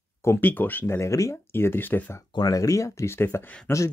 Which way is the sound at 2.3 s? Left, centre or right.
Left.